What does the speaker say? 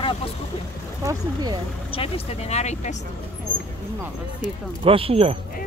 Poskupio. Poskupio. 400 dinara i 500. Malo, sitom. Gospođa?